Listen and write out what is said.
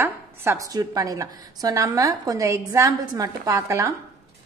Substitute பண்ணிடலாம். So நம்ம கொஞ்சம் எக்ஸாம்பிள்ஸ் மட்டும் பார்க்கலாம்.